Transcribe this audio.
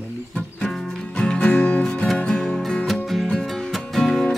Em đi.